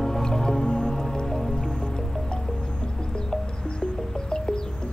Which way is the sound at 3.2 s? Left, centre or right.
Left.